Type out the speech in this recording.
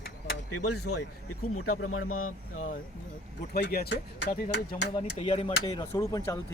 Tables હોય એ ખૂબ મોટા પ્રમાણમાં ગોઠવાઈ ગયા છે. સાથે સાથે જમણવારની તૈયારી માટે રસોડું પણ ચાલુ થઈ.